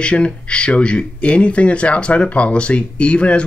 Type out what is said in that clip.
Shows you anything that's outside of policy, even as